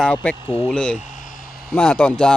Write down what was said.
าแพ็คคู่เลย มาตอนเช้า